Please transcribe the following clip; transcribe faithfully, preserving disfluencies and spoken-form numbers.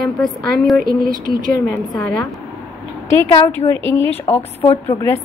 Campus. I'm your English teacher, Ma'am Sara. Take out your English Oxford Progress.